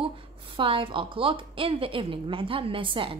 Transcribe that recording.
5 o'clock in the evening معناتها مساء.